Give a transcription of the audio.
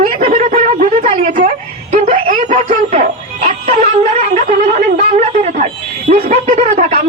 BSF এর উপরেও গুলি চালিয়েছে, কিন্তু এই পর্যন্ত একটা মামলারও আমরা কোনো ধরনের মামলা দূরে থাক, নিষ্পত্তি দূরে থাক।